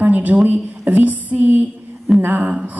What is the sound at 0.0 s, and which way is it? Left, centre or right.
Speech, right.